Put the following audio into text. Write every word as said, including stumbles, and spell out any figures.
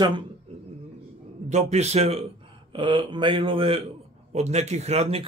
Sam dopise, mailove od nekih radnika.